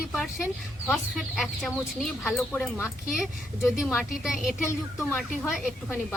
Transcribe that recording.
পারছেন ফসফেট 1 চামচ নিয়ে ভালো করে মাখিয়ে, যদি মাটিটা এঁটেলযুক্ত মাটি হয় একটুখানি।